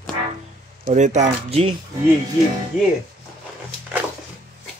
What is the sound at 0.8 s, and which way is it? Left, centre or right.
Speech, right.